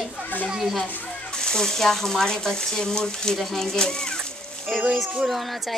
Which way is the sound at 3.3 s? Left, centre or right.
Centre.